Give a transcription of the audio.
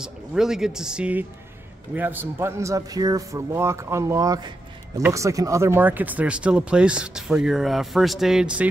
Really good to see. We have some buttons up here for lock, unlock. It looks like in other markets there's still a place for your first aid, safety.